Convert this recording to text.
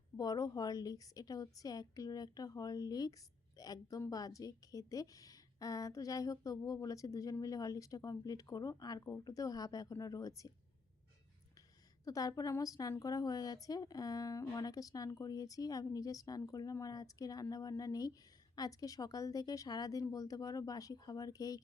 বড় হরলিক্স, এটা হচ্ছে 1 কিলোর একটা হরলিক্স, একদম বাজে খেতে। তো যাই হোক, তবুও বলেছে দুজন মিলে হরলিক্সটা কমপ্লিট করো। আর কৌটোতেও হাফ এখনও রয়েছে। তো তারপর আমার স্নান করা হয়ে গেছে, মনাকে স্নান করিয়েছি, আমি নিজে স্নান করলাম। আর আজকে রান্না বান্না নেই, আজকে সকাল থেকে সারাদিন বলতে পারো বাসি খাবার খেয়েই।